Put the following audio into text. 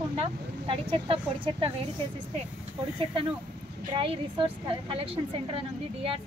తడి చెత్త పొడి చెత్త వేరు చేసిస్తే పొడి చెత్తను dry resource collection centre అని ఉంది, డిఆర్సి.